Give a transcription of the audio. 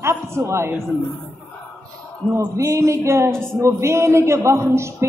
Abzureisen. Nur wenige Wochen später.